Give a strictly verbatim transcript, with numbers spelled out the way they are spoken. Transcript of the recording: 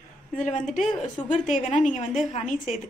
இதில் வந்துட்டு சுகர் தேவைன்னா நீங்கள் வந்து ஹனி சேர்த்து.